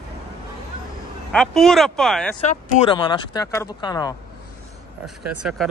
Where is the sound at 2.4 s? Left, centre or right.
Left.